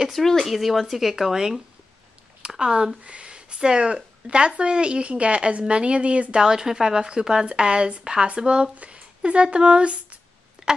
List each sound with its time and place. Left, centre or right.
0.1 s speech: centre
0.6 s speech: centre
2.5 s speech: centre
6.3 s a woman's voice: centre
10.6 s a sound: right